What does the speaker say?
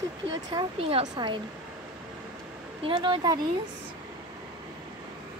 What's happening outside? You don't know what that is?